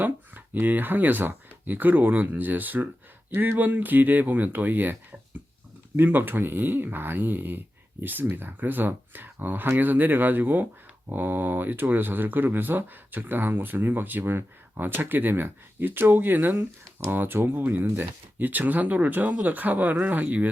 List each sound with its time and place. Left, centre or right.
0.0 s speech: right
6.0 s speech: right